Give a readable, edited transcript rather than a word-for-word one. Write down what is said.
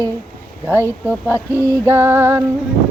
গাইতো পাখি গান।